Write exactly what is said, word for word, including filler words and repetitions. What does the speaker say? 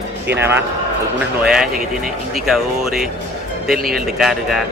Tiene además algunas novedades, ya que tiene indicadores del nivel de carga.